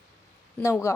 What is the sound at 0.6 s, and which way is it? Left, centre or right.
Speech, left.